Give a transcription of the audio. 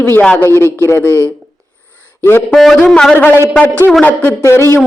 கேள்வியாக இருக்கிறது. எப்போதும் அவர்களை பற்றி உனக்கு தெரியும்.